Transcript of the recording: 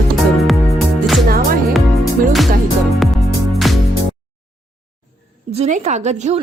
करू, जिचे नाव आहे मिळून काही करू. जुने कागद घेऊन.